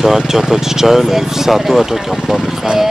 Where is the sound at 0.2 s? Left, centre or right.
Centre.